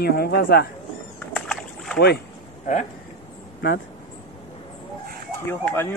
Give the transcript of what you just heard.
Vamos vazar. Foi? É? Nada. E o rovalinho.